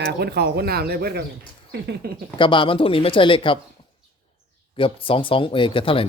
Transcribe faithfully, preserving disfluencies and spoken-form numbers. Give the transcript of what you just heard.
คนเขาคนน้ำได้เบิดครับนี่ กระบะบรรทุกนี่ไม่ใช่เล็กครับ เกือบสองสองเอยเกือบเท่าไหร่